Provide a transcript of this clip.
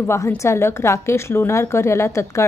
वाहन चालक राकेश लोणारकर याला तत्काळ.